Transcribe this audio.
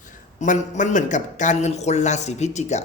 มันเหมือนกับการเงินคนราศีพิจิกอะ